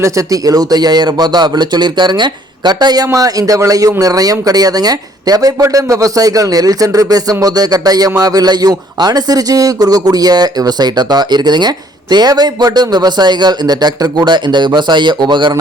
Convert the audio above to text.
7,75,000 ரூபாய் தான் விலை சொல்லியிருக்காருங்க. கட்டாயமா இந்த விலையும் நிர்ணயம் கிடையாதுங்க. தேவைப்படும் விவசாயிகள் நேரில் சென்று பேசும்போது கட்டாயமா விலையும் அனுசரித்து கொடுக்கக்கூடிய விவசாயிட்ட தான் இருக்குதுங்க. தேவைப்படும் விவசாயிகள் இந்த டிராக்டர் கூட இந்த விவசாய உபகரண.